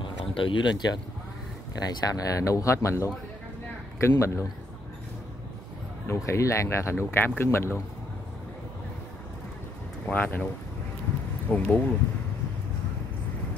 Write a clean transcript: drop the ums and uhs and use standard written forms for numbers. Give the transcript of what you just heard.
Còn từ dưới lên trên. Cái này sau này là nu hết mình luôn, cứng mình luôn. Nu khỉ lan ra thành nu cám cứng mình luôn. Qua thì nu uống bú luôn.